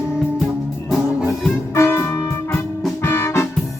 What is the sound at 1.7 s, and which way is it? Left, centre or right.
Music, left.